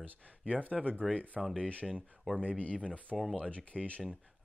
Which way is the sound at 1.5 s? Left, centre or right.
Left.